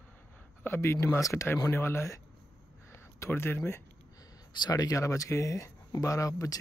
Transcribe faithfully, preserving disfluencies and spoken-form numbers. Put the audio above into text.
अभी नमाज का टाइम होने वाला है थोड़ी देर में, साढ़े ग्यारह बज गए हैं, बारह बजे।